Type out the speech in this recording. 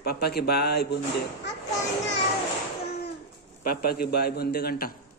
पापा के बाय बोल दे, पापा के बाय बोल दे घंटा।